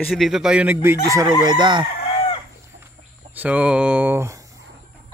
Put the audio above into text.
Kasi dito tayo nag-video sa Rueda. So,